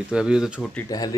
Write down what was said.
तो अभी तो छोटी टहल।